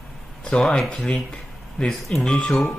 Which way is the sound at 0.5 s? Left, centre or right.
Centre.